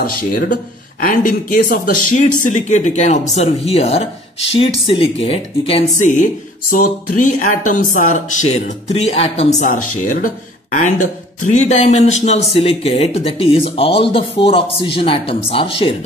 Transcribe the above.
Shared. And in case of the sheet silicate, you can observe here, sheet silicate, you can see, so three atoms are shared, three atoms are shared, and three-dimensional silicate, that is all the four oxygen atoms are shared.